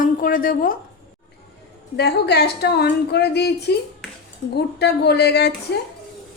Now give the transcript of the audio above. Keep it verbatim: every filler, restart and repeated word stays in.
On করে দেব। দেখো, গ্যাসটা অন করে দিয়েছি, গুড়টা গলে গেছে।